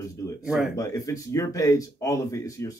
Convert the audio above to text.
do it. So, Right. But if it's your page, all of it is your.